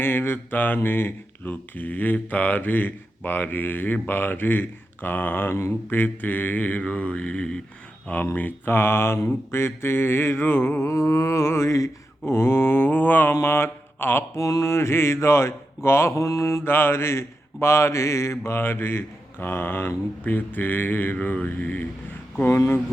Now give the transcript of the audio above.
টানে লুকিয়ে তারে বারে বারে কান পেতে রই, আমি কান পেতে রই। ও আমার আপন হৃদয় গহন দ্বারে বারে বারে কান পেতে রই। কোন।